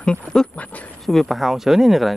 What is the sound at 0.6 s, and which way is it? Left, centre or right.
Speech, left.